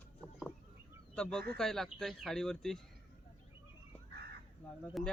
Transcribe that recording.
आता बघू काय लागतंय खाडीवरती. लागला.